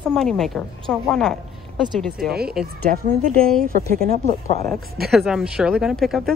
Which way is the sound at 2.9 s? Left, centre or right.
Right.